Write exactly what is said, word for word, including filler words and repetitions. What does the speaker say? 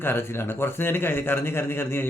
കരച്ചിലാണ്. കുറച്ച് നേരം കഴിഞ്ഞ് കരഞ്ഞ് കരഞ്ഞ് കരഞ്ഞ്.